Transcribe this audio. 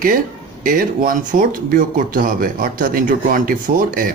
এর 1/4 বিয়োগ করতে হবে, অর্থাৎ ইন্টু 24 এ।